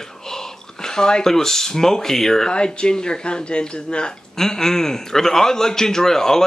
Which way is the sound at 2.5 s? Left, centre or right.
Left.